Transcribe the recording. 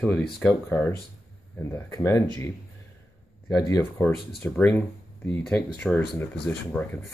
Utility scout cars and the command jeep. The idea, of course, is to bring the tank destroyers in a position where I can